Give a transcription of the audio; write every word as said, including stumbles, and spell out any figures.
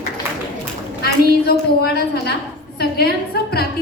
आणि जो पोवाडा झाला, सगळ्यांचं.